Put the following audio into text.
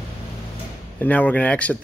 And now we're going to exit